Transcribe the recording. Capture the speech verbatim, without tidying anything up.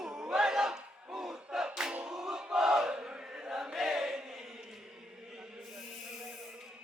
പൂവളം പൂത്ത പൂവ് പോലുള്ള മേനി.